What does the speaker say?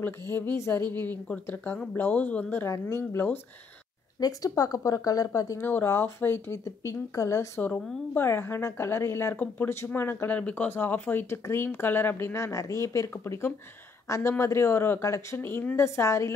உங்களுக்கு heavy zari weaving கொடுத்துருக்காங்க. Blouse வந்து running blouse. Next பார்க்க போகிற கலர் பார்த்திங்கன்னா ஒரு off white with pink colour. So ரொம்ப அழகான கலர், எல்லாருக்கும் பிடிச்சமான colour. Because off white cream colour அப்படின்னா நிறைய பேருக்கு பிடிக்கும். அந்த மாதிரி ஒரு கலெக்ஷன் இந்த சாரியில்.